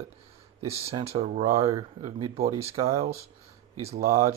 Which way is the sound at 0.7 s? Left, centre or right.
Centre.